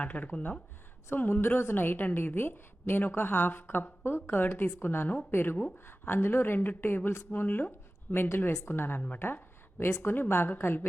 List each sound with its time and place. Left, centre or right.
0.0 s speech: left
1.1 s a woman's voice: left
9.1 s a sound: left
10.0 s a woman's voice: left